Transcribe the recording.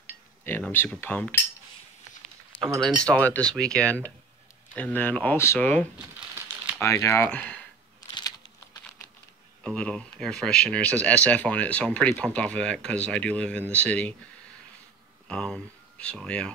And I'm super pumped. I'm gonna install that this weekend. And then also, I got a little air freshener. It says SF on it, so I'm pretty pumped off of that because I do live in the city. So yeah.